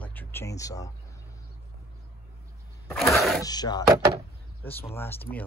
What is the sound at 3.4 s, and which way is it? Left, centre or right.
Speech, centre.